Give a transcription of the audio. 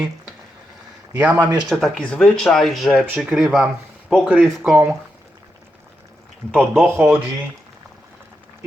Ja mam jeszcze taki zwyczaj, że przykrywam pokrywką, to dochodzi.